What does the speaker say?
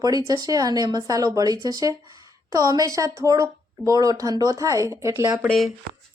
પડી જશે અને મસાલો બળી જશે. તો હંમેશા થોડુંક બોળો ઠંડો થાય એટલે આપણે.